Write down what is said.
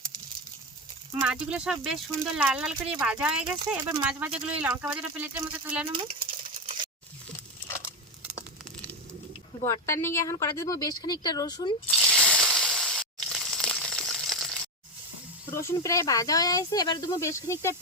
মাছগুলো সব বেশ সুন্দর লাল লাল করে ভাজা হয়ে গেছে। এবার মাছ ভাজাগুলো এই লঙ্কা ভাজাটা প্লেটের মধ্যে তুলে নেবো। ভর্তার নিয়ে এখন করে দেবো বেশ খানিকটা রসুন। রসুন প্রায় ভাজা হয়ে গেছে। এবার দেবো বেশ খানিকটা।